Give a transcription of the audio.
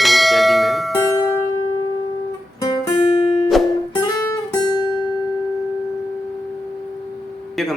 ကိုပြန်တီးမယ်။